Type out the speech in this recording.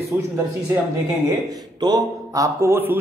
सूक्ष्मदर्शी से हम देखेंगे तो आपको वो।